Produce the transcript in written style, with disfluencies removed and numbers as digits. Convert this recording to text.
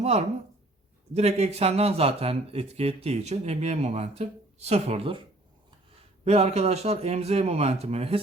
Var mı? Direkt eksenden zaten etki ettiği için MY momenti sıfırdır. Ve arkadaşlar, MZ momentimi.